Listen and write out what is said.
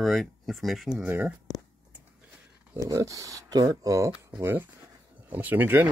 Right information there. So let's start off with, I'm assuming January.